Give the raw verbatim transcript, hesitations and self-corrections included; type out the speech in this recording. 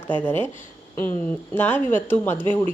ಇದ್ದಾರೆ. ನಾವಿವತ್ತು ಮದುವೆ ಹುಡುಗಿ.